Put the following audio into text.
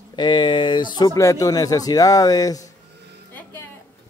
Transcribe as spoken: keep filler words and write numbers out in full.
Eh, suple tus necesidades. Es que...